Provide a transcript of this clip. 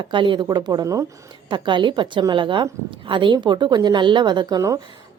தக்காளி அது கூட போடணும். தக்காளி, பச்சை மிளகாய் அதையும் போட்டு கொஞ்சம் நல்லா வதக்கணும்.